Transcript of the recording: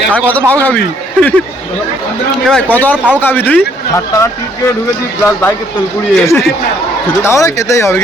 আর কত পাও খাবি এ ভাই, কত আর পাও খাবি তুই? 60 টাকার টিকিট কেটে ঢুকেছি, প্লাস বাইকের তেল পুড়িয়ে। তাহলে খেতেই হবে।